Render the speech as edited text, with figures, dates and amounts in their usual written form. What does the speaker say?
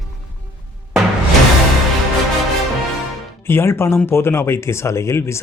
யாழ்ப்பாணம் போதனா வைத்தியசாலையில்.